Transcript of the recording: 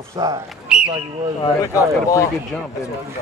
Side. Just like he was. Got a pretty good jump, didn't he?